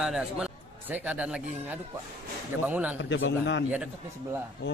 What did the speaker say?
Ada, cuman saya keadaan lagi ngaduk, Pak. Kerja bangunan. Kerja bangunan. Ya, dekat di sebelah. Oh.